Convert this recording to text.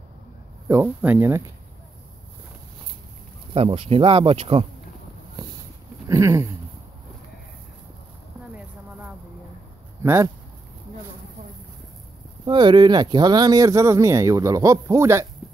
Jó, menjenek. Lemosni lábacska. Nem érzem a lábujjam. Mert? Örülj neki, ha nem érzed, az milyen jó dolog. Hopp, hú de!